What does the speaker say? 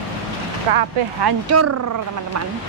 Kabeh hancur, teman-teman.